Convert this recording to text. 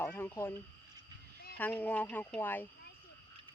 ทั้งคน ทั้งงัวทั้งควาย